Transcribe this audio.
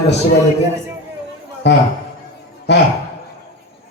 नशिबात येते. हा हा.